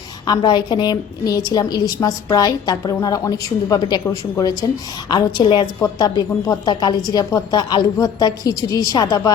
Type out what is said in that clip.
আমরা এখানে নিয়েছিলাম ইলিশ মাছ ফ্রাই, তারপরে ওনারা অনেক সুন্দরভাবে ডেকোরেশন করেছেন। আর হচ্ছে লেজ ভর্তা, বেগুন ভর্তা, কালিজিরা ভর্তা, আলু ভর্তা, খিচুড়ি, সাদা ভাত।